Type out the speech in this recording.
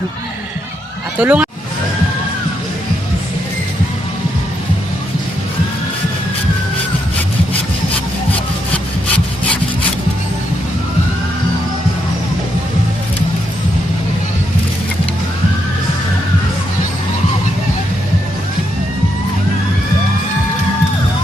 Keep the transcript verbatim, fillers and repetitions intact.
Ah, tulungan.